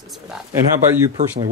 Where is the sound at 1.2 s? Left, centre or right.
Right.